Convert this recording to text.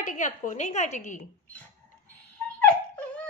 काटेगी आपको? नहीं काटेगी।